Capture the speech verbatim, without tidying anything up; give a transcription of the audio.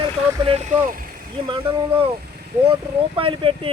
కాంపోనెంట్తో ఈ మండలంలో కోటి రూపాయలు పెట్టి.